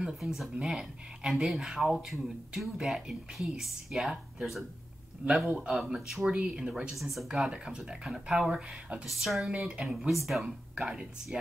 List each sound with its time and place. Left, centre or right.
0.0 s speech: centre
6.2 s speech: centre
6.9 s speech: centre
7.2 s speech: centre
9.6 s speech: centre
9.9 s speech: centre